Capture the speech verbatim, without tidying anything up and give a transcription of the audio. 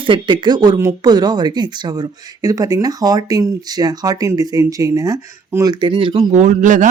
செட்டுக்கு ஒரு முப்பது ரூபா வரைக்கும் எக்ஸ்ட்ரா வரும். இது பார்த்தீங்கன்னா heart in heart in design chain. உங்களுக்கு தெரிஞ்சிருக்கும், கோல்டில் தான்.